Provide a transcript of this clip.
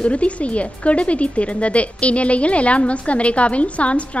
இறுதி செய்ய கெடு விதித்திருந்தது. இந்நிலையில் எலான் மஸ்க் அமெரிக்காவின் சான்